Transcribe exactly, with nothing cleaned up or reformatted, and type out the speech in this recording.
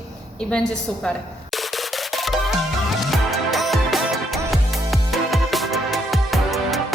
I będzie super.